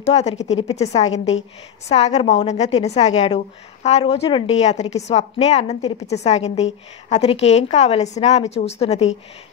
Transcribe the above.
అతనికి తినిపించసాగింది. సాగర్ మౌనంగా తినసాగాడు. ఆ రోజు నుండి అతనికి స్వప్నే అన్నం తినిపించసాగింది. అతనికి ఏం కావలసినా ఆమె చూస్తున్నది.